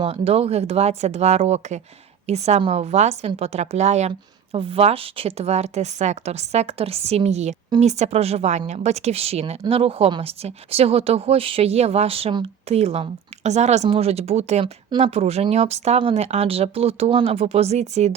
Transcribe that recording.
Довгих 22 роки. І саме у вас він потрапляє в ваш четвертий сектор, сектор сім'ї, місця проживання, батьківщини, нерухомості, всього того, що є вашим тилом. Зараз можуть бути напружені обставини, адже Плутон в опозиції.